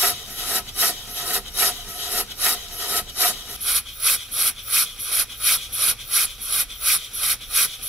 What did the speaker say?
(no speech)